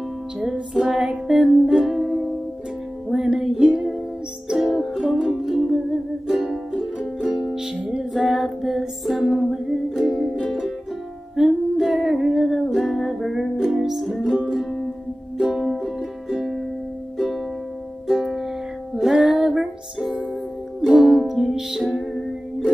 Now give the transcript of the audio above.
Just like the night when I used to hold her. She's out there somewhere under the lover's moon. Lover's moon, won't you shine?